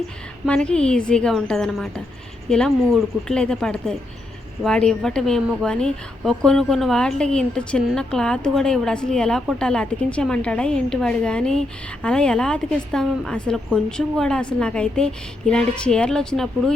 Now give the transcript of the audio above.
మనకి ఈజీగా ఉంటుంది అనమాట. ఇలా 3 కుట్లు అయితే పడతాయి. వాడు ఇవ్వటమేమో కానీ కొన్ని కొన్ని వాటికి ఇంత చిన్న క్లాత్ కూడా ఇవ్వడు. అసలు ఎలా కుట్టాలి, అతికించేయమంటాడా ఏంటి వాడు? కానీ అలా ఎలా అతికిస్తాము అసలు కొంచెం కూడా. అసలు నాకైతే ఇలాంటి చీరలు వచ్చినప్పుడు.